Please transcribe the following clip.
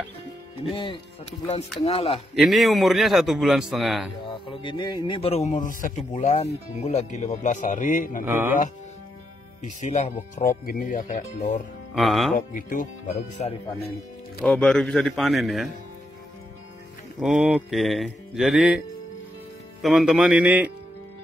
Ini 1,5 bulan lah. Ini umurnya 1,5 bulan. Ya, kalau gini ini baru umur 1 bulan, tunggu lagi 15 hari, nanti dia isilah bekrop gini ya, kayak telur. Krop gitu, baru bisa dipanen. Oh, baru bisa dipanen ya. Oke, jadi teman-teman ini.